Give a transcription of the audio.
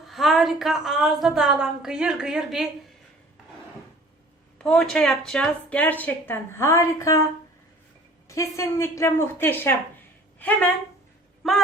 Harika, ağızda dağılan gıyır gıyır bir poğaça yapacağız. Gerçekten harika. Kesinlikle muhteşem. Hemen.